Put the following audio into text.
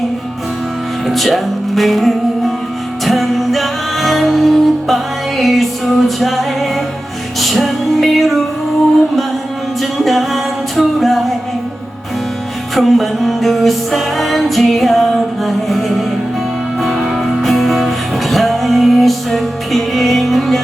จากมือ เธอนั้นไป สู่ใจ ฉันไม่รู้มันจะนานเท่าไหร เพราะมันดูแสนจะยาวไกล ไกล สักเพียงไหน